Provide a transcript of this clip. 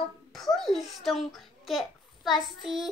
Please don't get fussy.